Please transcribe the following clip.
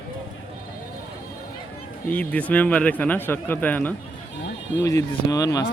Idris member দেখছো না শখ কথা হেন? ইদ্রিস মেম্বার মাছ।